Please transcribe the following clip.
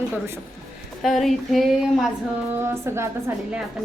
करू शकतो. तर इथे माझं सगळं आता झालेलं आहे. आता.